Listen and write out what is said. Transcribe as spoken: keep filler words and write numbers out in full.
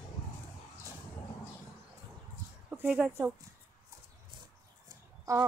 Okay guys, so um.